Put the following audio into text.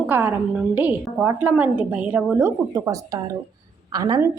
ఓంకారం నుండి కోట్ల మంది భైరవులు పుట్టుకొస్తారు. అనంత.